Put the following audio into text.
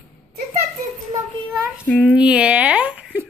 Czy to ty zrobiłaś? Nie.